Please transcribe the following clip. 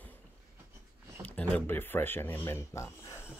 And it'll be fresh any minute now.